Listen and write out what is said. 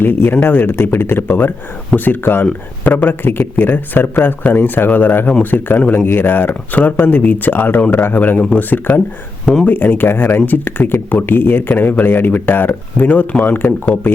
இரண்டாவது இடத்தை பிடித்திருப்பவர் முஷீர் கான். பிரபல கிரிக்கெட் வீரர் சர்ப்ராஸ் கானின் சகோதரராக முஷீர் கான் விளங்குகிறார். சுழற்பந்து வீச்சு ஆல்ரவுண்டராக விளங்கும் முஷீர் கான் மும்பை அணிக்காக ரஞ்சி கிரிக்கெட் போட்டியை ஏற்கனவே விளையாடிவிட்டார். வினோத் மான்கன் கோப்பையை